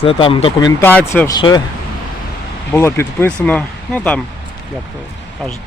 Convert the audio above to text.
Це там документація, все було підписано. Ну там, як то кажуть,